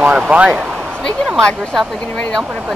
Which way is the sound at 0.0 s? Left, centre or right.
Centre.